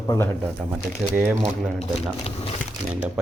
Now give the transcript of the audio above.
ഹെഡാട്ടോ, മറ്റേ ചെറിയ മോഡൽ ഹെഡല്ല. പിന്നെ അതിന്റെ.